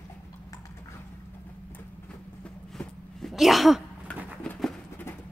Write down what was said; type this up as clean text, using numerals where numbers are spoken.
Yeah.